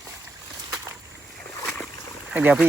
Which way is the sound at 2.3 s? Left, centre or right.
Centre.